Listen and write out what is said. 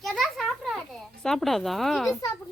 சாப்பிடாது. சாப்பிடாதா?